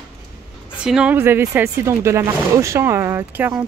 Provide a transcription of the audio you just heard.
Sinon, vous avez celle-ci donc de la marque Auchan à 40.